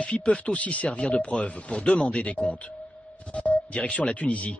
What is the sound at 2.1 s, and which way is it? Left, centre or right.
Speech, left.